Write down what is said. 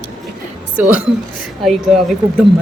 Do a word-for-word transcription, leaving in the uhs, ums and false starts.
So आई गं, आम्ही खूप धम्माल.